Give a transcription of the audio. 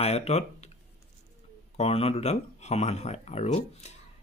আয়তত কৰ্ণ দুডাল সমান হয় আৰু।